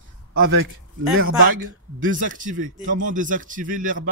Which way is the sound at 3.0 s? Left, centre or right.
Right.